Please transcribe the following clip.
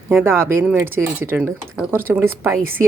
ഞാൻ ധാബയിൽ നിന്ന് മേടിച്ച് കഴിച്ചിട്ടുണ്ട്. അത് കുറച്ചും കൂടി സ്പൈസി.